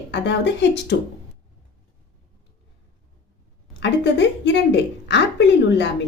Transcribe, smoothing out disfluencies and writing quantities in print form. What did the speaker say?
அதாவது H2. அடுத்தது 2, ஆப்பிளில் உள்ள அமிலம்.